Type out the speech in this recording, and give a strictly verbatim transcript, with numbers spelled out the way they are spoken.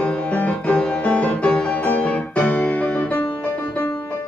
(no speech)